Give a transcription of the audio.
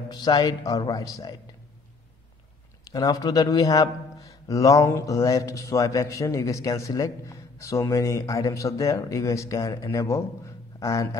Side or right side. And after that we have long left swipe action. You guys can select, so many items are there, you guys can enable. And